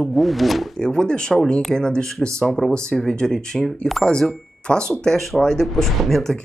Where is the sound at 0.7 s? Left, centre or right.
Centre.